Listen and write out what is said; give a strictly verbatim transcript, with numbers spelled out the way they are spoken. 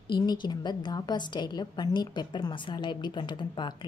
இன்றைக்கி நம்ம தாபா ஸ்டைலில் பன்னீர் பெப்பர் மசாலா எப்படி பண்ணுறதுன்னு பார்க்கலாம்.